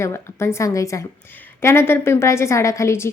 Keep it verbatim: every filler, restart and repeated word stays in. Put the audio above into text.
आपण सांगायचं आहे. त्यानंतर पिंपळाच्या झाडाखाली जी.